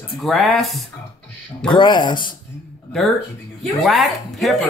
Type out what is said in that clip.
Grass. Grass. Dirt. Black pepper.